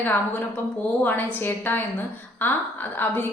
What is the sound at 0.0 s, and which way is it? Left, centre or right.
A woman's voice, left.